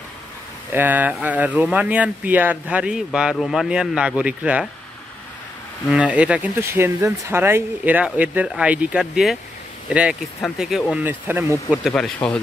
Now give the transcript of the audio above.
Romanian পিয়ারধারী বা Romanian নাগরিকরা এটা কিন্তু সেনজেন ছাড়াই এরা এদের আইডি কার্ড দিয়ে এরা এক স্থান থেকে অন্য স্থানে মুভ করতে পারে সহজে।